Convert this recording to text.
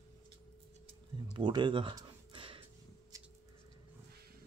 모래가.